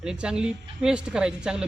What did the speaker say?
आणि चांगली पेस्ट करायची, चांगलं.